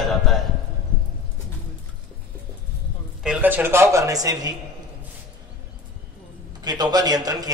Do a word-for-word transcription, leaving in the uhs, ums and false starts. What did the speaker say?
जाता है। तेल का छिड़काव करने से भी कीटों का नियंत्रण किया।